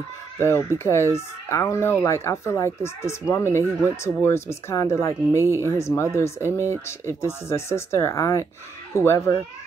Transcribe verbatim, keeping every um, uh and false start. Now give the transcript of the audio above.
though, because I don't know, like, I feel like this, this woman that he went towards was kind of like made in his mother's image. If this is a sister, aunt, whoever.